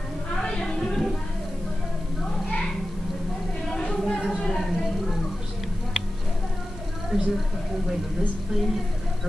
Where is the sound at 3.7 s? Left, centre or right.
Centre.